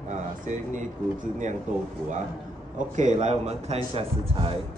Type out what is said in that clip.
啊，鲜芋谷汁酿豆腐啊。OK，来我们看一下食材。